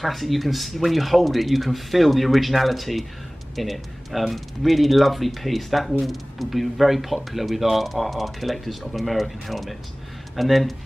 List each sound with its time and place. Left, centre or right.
0.0 s speech: centre